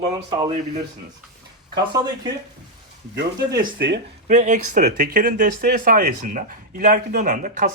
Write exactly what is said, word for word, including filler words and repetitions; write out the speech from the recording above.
Kullanım sağlayabilirsiniz. Kasadaki gövde desteği ve ekstra tekerin desteği sayesinde ileriki dönemde kasa